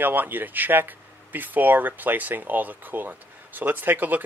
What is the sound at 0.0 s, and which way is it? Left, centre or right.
Speech, right.